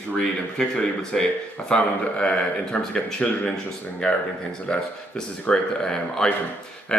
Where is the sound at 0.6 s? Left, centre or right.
Centre.